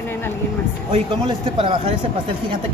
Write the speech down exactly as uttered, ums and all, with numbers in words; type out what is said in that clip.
En alguien más. Oye, ¿cómo le hiciste para bajar ese pastel gigante?